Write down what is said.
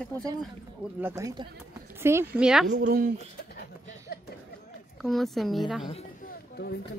¿Cómo se llama? La cajita. Sí, mira. Cómo se mira.